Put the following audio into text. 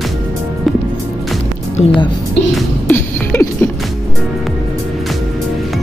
Don't laugh.